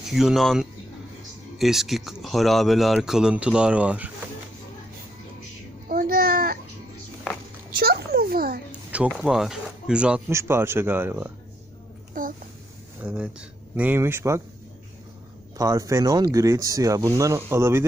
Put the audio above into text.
Yunan eski harabeler, kalıntılar var. O da çok mu var? Çok var. 160 parça galiba. Bak. Evet. Neymiş bak? Parthenon Grecia. Bundan alabilir.